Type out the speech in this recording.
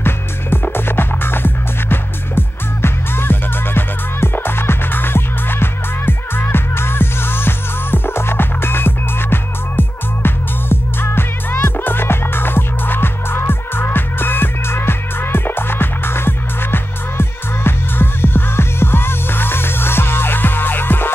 (no speech)